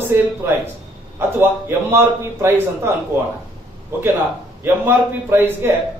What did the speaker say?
Sale price ಅಥವಾ MRP price ಅಂತ ಅನ್ಕೋಣ, ಓಕೆನಾ? MRP ಪ್ರೈಸ್ಗೆ.